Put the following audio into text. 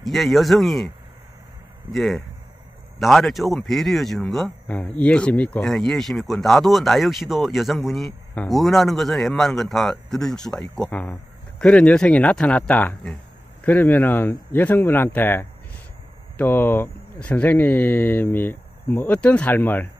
이제 여성이 이제 나를 조금 배려해 주는 거. 이해심 있고. 예, 이해심 있고 나도 나 역시도 여성분이 원하는 것은 웬만한 건 다 들어줄 수가 있고. 그런 여성이 나타났다. 예. 그러면은 여성분한테 또 선생님이 뭐 어떤 삶을